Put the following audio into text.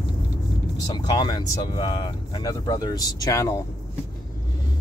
Some comments of another brother's channel.